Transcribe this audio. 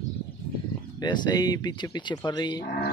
वैसे ही पीछे पीछे फर रही है।